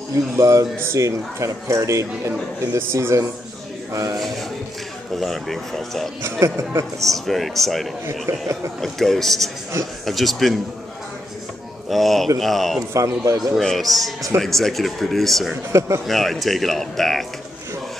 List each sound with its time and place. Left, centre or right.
0.4 s speech: right
3.9 s speech: right
5.1 s speech: centre
6.4 s speech: right
7.0 s speech: centre
8.3 s speech: right
8.8 s speech: centre
11.9 s speech: centre
12.9 s speech: right
13.4 s speech: centre
15.7 s speech: right
16.1 s speech: centre